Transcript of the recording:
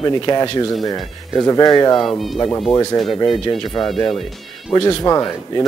Many cashews in there. It was a very, like my boy said, a very gentrified deli, which is fine.